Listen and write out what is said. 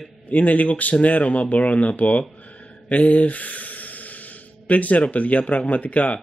Είναι λίγο ξενέρωμα, μπορώ να πω. Δεν ξέρω, παιδιά, πραγματικά.